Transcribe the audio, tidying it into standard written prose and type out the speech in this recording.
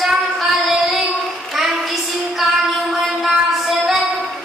Chon Kalili, nan kisin kanimwen na semen.